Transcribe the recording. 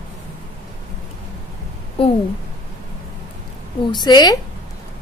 ऊ। ऊ से।